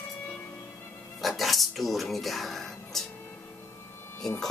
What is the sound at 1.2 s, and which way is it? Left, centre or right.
Music, centre.